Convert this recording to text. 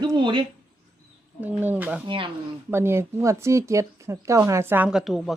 คือหมู่ดิ 11บ่ แม่น บัดนี้งวด47 953ก็ถูกบ่